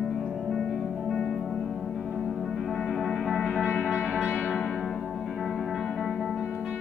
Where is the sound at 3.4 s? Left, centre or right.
Centre.